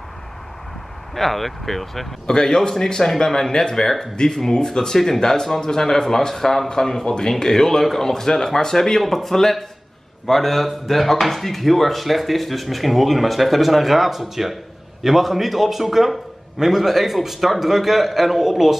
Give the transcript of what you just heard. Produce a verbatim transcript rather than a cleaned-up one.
Ja, dat kun je wel zeggen. Oké, Joost en ik zijn nu bij mijn netwerk, Divimove. Dat zit in Duitsland. We zijn er even langs gegaan. We gaan nu nog wat drinken. Heel leuk, allemaal gezellig. Maar ze hebben hier op het toilet, waar de, de akoestiek heel erg slecht is, dus misschien horen jullie mij slecht, hebben ze een raadseltje. Je mag hem niet opzoeken, maar je moet hem even op start drukken en oplossen.